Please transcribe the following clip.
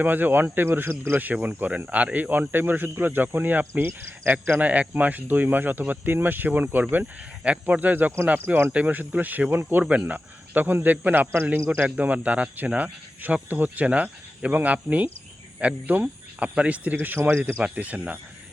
মাঝে অন টাইমের ওষুধগুলো সেবন করেন। আর এই অন টাইমের ওষুধগুলো যখনই আপনি একটানা 1 মাস, 2 মাস অথবা 3 মাস সেবন করবেন, এক পর্যায়ে যখন আপনি অন টাইমের ওষুধগুলো সেবন করবেন না, তখন দেখবেন আপনার লিঙ্গটা একদম আর দাঁড়াচ্ছে না, শক্ত হচ্ছে না এবং আপনি একদম আপনার স্ত্রীকে সময় দিতে পারতেছেন না।